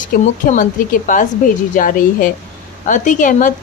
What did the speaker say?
के मुख्यमंत्री के पास भेजी जा रही है। अतीक अहमद।